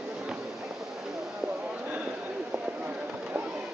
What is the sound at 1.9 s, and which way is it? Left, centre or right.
Run, centre.